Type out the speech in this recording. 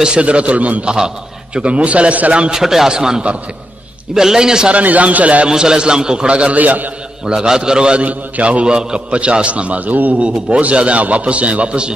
सिदरतुल मुंतहा, चूंकि मूसा अलैहिस्सलाम छठे आसमान पर थे। ये अल्लाह ही ने सारा निजाम चलाया। मूसा अलैहिस्सलाम को खड़ा कर दिया, मुलाकात करवा दी। क्या हुआ? कि 50 नमाज, बहुत ज्यादा है, वापस जाएं वापस जाएं।